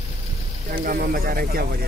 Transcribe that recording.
हंगामा मचा रहे हैं, क्या वजह?